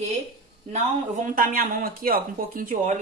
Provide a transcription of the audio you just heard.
Não, eu vou untar minha mão aqui, ó, com um pouquinho de óleo.